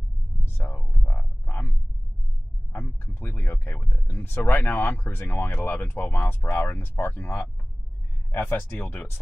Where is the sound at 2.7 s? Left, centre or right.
Left.